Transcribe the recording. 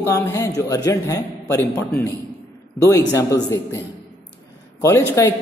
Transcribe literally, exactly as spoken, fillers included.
काम हैं जो अर्जेंट हैं पर इंपॉर्टेंट नहीं। दो एग्जाम्पल्स देखते हैं। कॉलेज का एक।